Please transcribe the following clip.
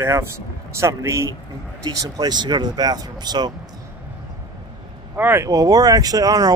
To have something to eat, a decent place to go to the bathroom. So, all right, well, we're actually on our